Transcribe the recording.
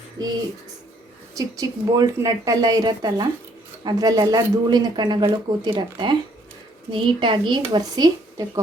ಈ ಚಿಕ್ಕ ಚಿಕ್ಕ ಬೋಲ್ಟ್ ನಟ್ಟೆಲ್ಲ ಇರುತ್ತಲ್ಲ, ಅದರಲ್ಲೆಲ್ಲ ಧೂಳಿನ ಕಣಗಳು ಕೂತಿರತ್ತೆ. ನೀಟಾಗಿ ಒರೆಸಿ ತೆಕ್ಕೋ.